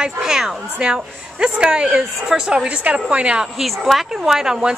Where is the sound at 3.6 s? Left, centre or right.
Centre.